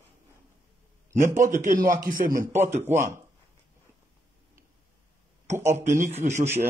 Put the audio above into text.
N'importe quel noir qui fait n'importe quoi pour obtenir quelque chose chez.